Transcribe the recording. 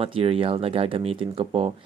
Material na gagamitin ko po.